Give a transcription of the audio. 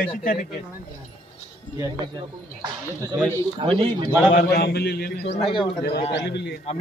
दो बार काम में ले लिए, पहले भी लिए।